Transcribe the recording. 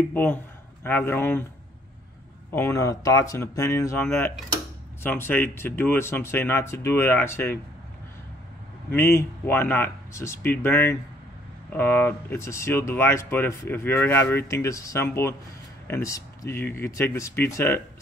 People have their own thoughts and opinions on that. Some say to do it, some say not to do it. I say, me, why not? It's a speed bearing. It's a sealed device, but if you already have everything disassembled and you could take the speed set.